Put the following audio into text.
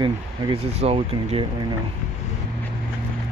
I guess this is all we can get right now.